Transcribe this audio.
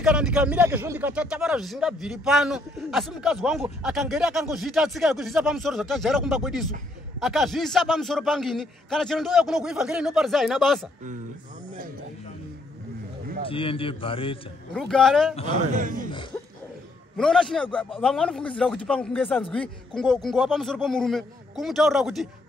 Kana ndikamira kezvo ndikatatabara zvisingabviri pano, asi mukadzi wangu akangeri akangozviita tsika yekuzviisa pamusoro zvatajaira kumba kwedu isu, akazviisa pamusoro pangini, kana chero ndouya kuno kuivhangeri inoparidza haina basa. Tiende bhareta. Rugare. Munoona chine vamwe vanofungidzira kuti pamwe kunge sanzwi kungova pamusoro pomurume kumutaurira kuti.